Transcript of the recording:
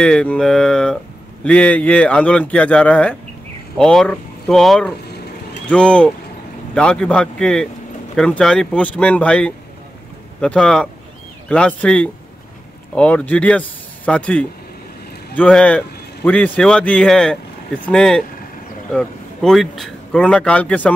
लिए ये आंदोलन किया जा रहा है। और तो और जो डाक विभाग के कर्मचारी, पोस्टमैन भाई तथा क्लास 3 और जीडीएस साथी जो है पूरी सेवा दी है, इसने कोविड कोरोना काल के समय।